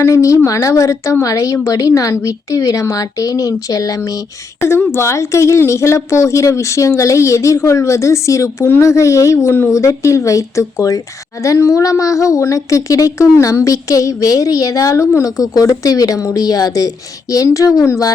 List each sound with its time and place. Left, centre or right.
0.0 s a woman's voice: left
4.9 s a woman's voice: left